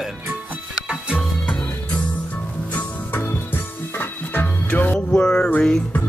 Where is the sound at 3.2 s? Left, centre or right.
Left.